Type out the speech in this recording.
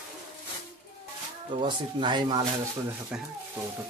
तो बस इतना ही माल है दोस्तों, देख सकते हैं। तो।